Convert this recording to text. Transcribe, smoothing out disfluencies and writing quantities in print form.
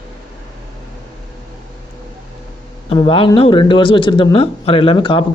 நம்ம வாங்கினா ஒரு 2 வருஷம் வச்சுருந்தோம்னா மரம் எல்லாமே காப்பு.